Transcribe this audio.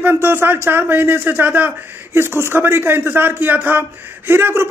2 साल 4 महीने से ज़्यादा इस खुशखबरी का इंतज़ार किया था। हीरा ग्रुप।